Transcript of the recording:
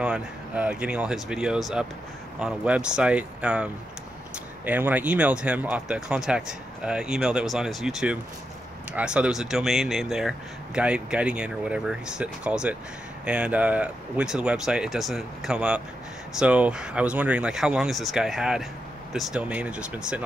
On getting all his videos up on a website. And when I emailed him off the contact email that was on his YouTube, I saw there was a domain name there, Guidingen or whatever he calls it, and went to the website. It doesn't come up. So I was wondering, like, how long has this guy had this domain and just been sitting